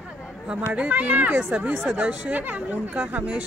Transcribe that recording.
हमारे टीम के सभी सदस्य उनका हमेशा।